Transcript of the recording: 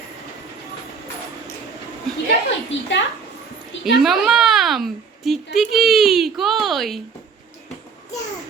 এই মাম্মাম, টিকটিকি কই?